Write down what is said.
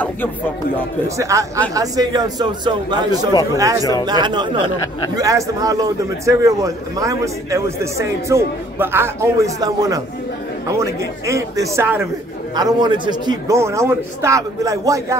I don't give a fuck who y'all pick. See, I say, yo, so you asked them, I know. You asked them how long the material was. Mine was, it was the same too. But I always wanna get amped inside of it. I don't want to just keep going. I want to stop and be like, what y'all?